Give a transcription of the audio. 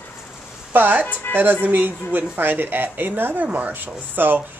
But that doesn't mean you wouldn't find it at another Marshalls. So